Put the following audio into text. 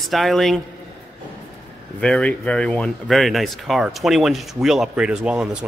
Styling. Very, very nice car. 21-inch wheel upgrade as well on this one.